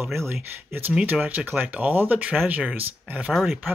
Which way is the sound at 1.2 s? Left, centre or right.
Right.